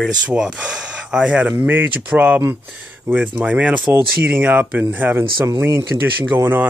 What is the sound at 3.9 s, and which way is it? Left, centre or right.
Speech, right.